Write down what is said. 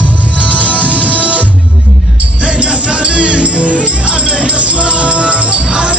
Et Salut avec la joie.